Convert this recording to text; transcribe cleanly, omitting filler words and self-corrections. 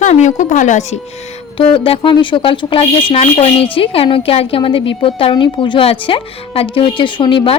আমিও খুব ভালো আছি। তো দেখো, আমি সকাল সকাল আজকে স্নান করে নিয়েছি, কেন কি আজকে আমাদের বিপত্তারিণী পুজো আছে। আজকে হচ্ছে শনিবার।